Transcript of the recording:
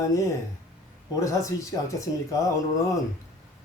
오래 살 수 있지 않겠습니까? 오늘은.